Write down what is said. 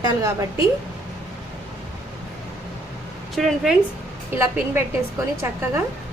కాబట్టి చూడండి ఫ్రెండ్స్, ఇలా పిన్ పెట్టేసుకొని చక్కగా.